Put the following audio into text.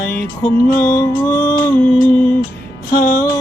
ของน้อง เขา